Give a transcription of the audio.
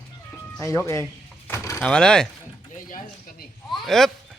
ให้ยกเองเอามาเลย เอ๊บ